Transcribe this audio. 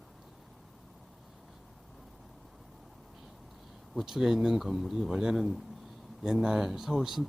우측에 있는 건물이 원래는 옛날 서울.